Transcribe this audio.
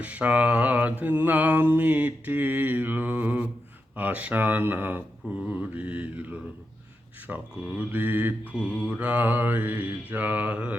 সাধ না মিটিল, আশা না পুরিল, সকলি ফুরায় যায়।